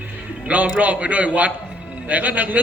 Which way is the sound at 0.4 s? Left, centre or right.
Right.